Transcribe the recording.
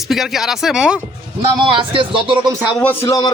Speaker কি আর আছে মামা? না মামা, আজকে যত রকম সাবউফার ছিল আমার।